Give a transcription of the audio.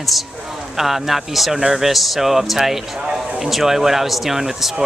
Not be so nervous, so uptight, enjoy what I was doing with the sport.